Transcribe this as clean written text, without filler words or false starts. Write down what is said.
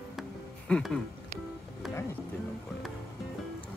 何してんのこれ。